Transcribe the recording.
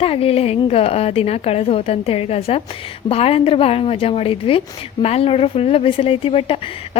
ಆಗಲಿಲ್ಲ ಹೆಂಗೆ ದಿನ ಕಳೆದು ಹೋತಂತ ಹೇಳಿ. ಭಾಳ ಅಂದ್ರೆ ಭಾಳ ಮಜಾ ಮಾಡಿದ್ವಿ. ಮ್ಯಾಲೆ ನೋಡ್ರೆ ಫುಲ್ ಬಿಸಿಲೈತಿ, ಬಟ್.